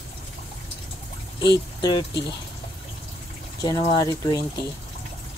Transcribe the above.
8:30, January 20.